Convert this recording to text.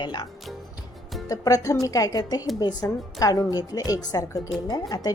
तर प्रथम मी काय करते, हे बेसन काढून घेतलं, एकसारखं केलं आहे. आता.